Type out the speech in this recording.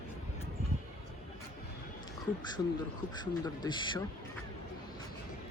খুব সুন্দর, খুব সুন্দর দৃশ্য।